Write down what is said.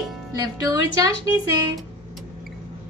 Left over चाशनी से।